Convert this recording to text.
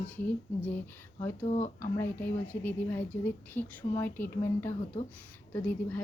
বলছি যে হয়তো আমরা এটাই বলছি, দিদিভাইয়ের যদি ঠিক সময় ট্রিটমেন্টটা হতো তো দিদিভাই।